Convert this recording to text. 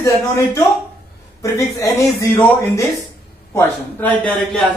There no need to prefix any 0 in this question. Write directly as